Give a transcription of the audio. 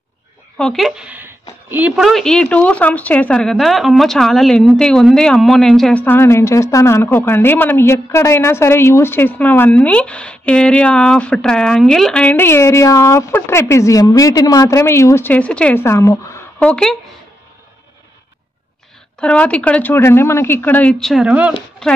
Okay, ఇప్పుడు ఈ 2 sums చేశారు కదా, అమ్మో చాలా లెంతీగా ఉంది, అమ్మో నేను చేస్తాను నేను చేస్తాను అనుకోకండి. మనం ఎక్కడైనా సరే యూజ్ చేసినవన్నీ area of triangle and area of trapezium, వీటిని మాత్రమే యూజ్ చేసి చేసాము. ఓకే, తర్వాత ఇక్కడ చూడండి, మనకి ఇక్కడ ఇచ్చారు.